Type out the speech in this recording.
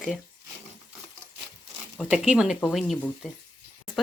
Отакі вони повинні бути.